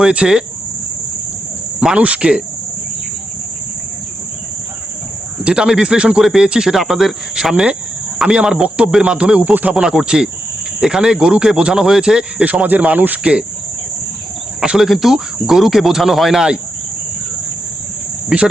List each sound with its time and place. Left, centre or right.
0.0 s speech: centre
2.0 s speech: centre
5.4 s speech: centre
9.8 s speech: centre
12.5 s speech: right
14.6 s cricket: centre
14.8 s speech: centre
18.3 s speech: centre